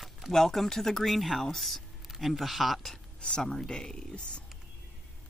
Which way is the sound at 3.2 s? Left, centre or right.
Centre.